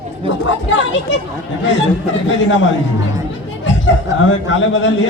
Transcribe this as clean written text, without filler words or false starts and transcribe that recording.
એટલે જ ઇનામ આવી ગયું. હવે કાલે બધા લઈ.